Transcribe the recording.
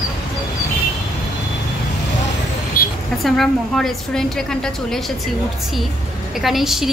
আচ্ছা, আমরা মহা রেস্টুরেন্টের এখানটা চলে এসেছি, উঠছি। এখানেই সিঁড়ি।